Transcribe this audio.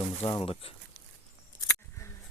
Aldık.